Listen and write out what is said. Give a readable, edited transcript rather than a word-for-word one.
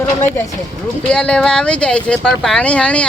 લઈ જાય છે. રૂપિયા લેવા આવી જાય છે, પણ પાણી હાણી.